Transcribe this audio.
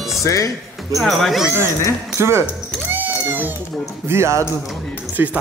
100. Ah, vai que eu ganho, né? Deixa eu ver. Viado. Você está